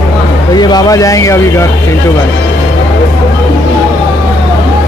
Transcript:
तो ये बाबा जाएंगे अभी घर, चिंटू भाई।